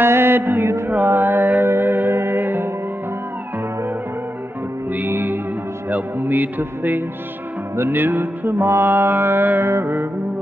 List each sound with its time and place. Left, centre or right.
0.0 s a sound: right
0.8 s music: right
4.9 s music: right